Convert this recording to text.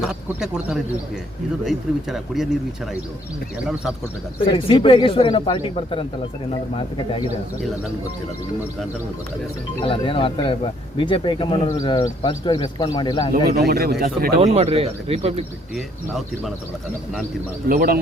ಸಾಥ್ ಕೊಟ್ಟೆ ಕೊಡ್ತಾರೆ ಇದಕ್ಕೆ. ಇದು ರೈತರ ವಿಚಾರ, ಕುಡಿಯೋ ನೀರು ವಿಚಾರ ಇದು. ಎಲ್ಲರೂ ಸಾಥ್ ಕೊಡ್ಬೇಕಾಗ್ತದೆ. Sir, CP Yogeshwar ಏನೋ ಪಾರ್ಟಿಗೆ ಬರ್ತಾರಂತಲ್ಲ ಸರ್, ಏನಾದ್ರು ಮಾತುಕತೆ ಆಗಿದೆ ಸರ್? ಇಲ್ಲ, ನನ್ಗೆ ಗೊತ್ತಿಲ್ಲ ಅದು. ನಿಮ್ಮ ಮುಖಾಂತರ ನನಗೆ ಗೊತ್ತಾಗುತ್ತೆ. ಅಲ್ಲ, ಅದೇನೋ ಆ ಥರ BJP high command ಅವರು ಪಾಸಿಟಿವ್ ಆಗಿ ರೆಸ್ಪಾಂಡ್ ಮಾಡಿಲ್ಲ, ಹಂಗಾಗಿ. ಡೌನ್ ಮಾಡ್ರಿ ರಿಪಬ್ಲಿಕ್. ಬಿಟ್ಟು ನಾವು ತೀರ್ಮಾನ ತಗೊಳಕ್ಕಾಗಲ್ಲ, ನಾನು ತೀರ್ಮಾನ.